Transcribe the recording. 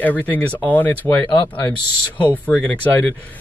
Everything is on its way up. I'm so friggin' excited.